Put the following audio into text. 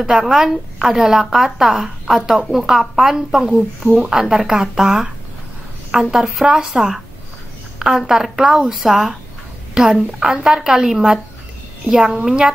Keterangan adalah kata atau ungkapan penghubung antar kata, antar frasa, antar klausa, dan antar kalimat yang